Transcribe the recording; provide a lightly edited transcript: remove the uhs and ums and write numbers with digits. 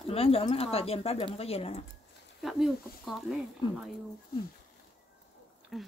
เห็นไหมเดี๋ยวมันอากาศเย็นแป๊บเดียวมันก็เย็นแล้วนะ รับอยู่กรอบๆแม่อร่อยอยู่